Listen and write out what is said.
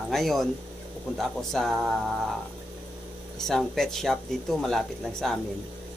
Ngayon, pupunta ako sa isang pet shop dito, malapit lang sa amin.